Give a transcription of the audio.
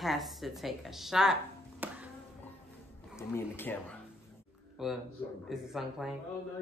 Has to take a shot. And me and the camera. Well, is the song playing?